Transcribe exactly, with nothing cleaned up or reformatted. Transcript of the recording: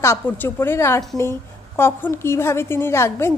কাপড় চোপড়ের আঁট নেই, কখন কিভাবে তিনি রাখবেন।